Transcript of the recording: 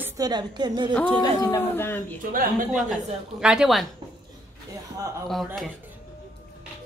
Terabika emmere terabika. Ate wano. Okay.